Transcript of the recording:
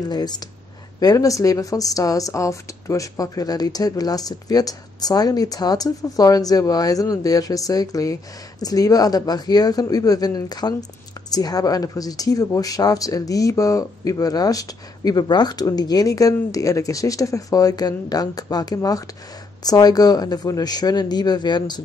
Lässt. Während das Leben von Stars oft durch Popularität belastet wird, zeigen die Taten von Florence Silbereisen und Beatrice Egli, dass Liebe alle Barrieren überwinden kann. Sie haben eine positive Botschaft der Liebe überbracht und diejenigen, die ihre Geschichte verfolgen, dankbar gemacht, Zeuge einer wunderschönen Liebe werden zu.